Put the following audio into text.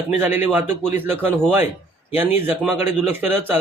जखमी झालेले वाहतूक पोलीस लखन होवाय यांनी जखमाकडे दुर्लक्ष करत.